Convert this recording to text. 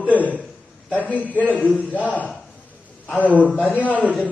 விட்டு தண்ணி கீழே குதிச்சா அதை ஒரு தனியார்.